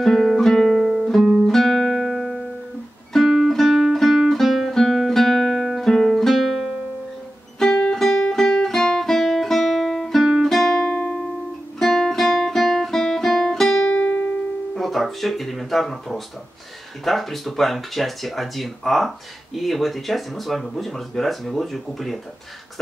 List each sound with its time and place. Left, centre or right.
0.0 s music: centre
1.2 s music: centre
1.5 s music: centre
7.9 s music: centre
10.9 s music: centre
11.8 s guitar: centre
13.9 s music: left
14.8 s music: centre
17.0 s speech: centre